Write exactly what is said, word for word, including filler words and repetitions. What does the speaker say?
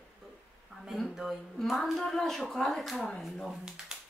Amendoi. Mandorla, cioccolato e caramello.